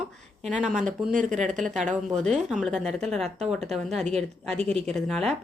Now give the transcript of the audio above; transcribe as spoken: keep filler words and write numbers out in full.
ஏன்னா நம்ம அந்த புண்ணு இருக்கிற இடத்துல தடவும் போது நம்மளுக்கு அந்த இடத்துல ரத்த ஓட்டத்தை வந்து அதிகரி அதிகரிக்கிறதுனால.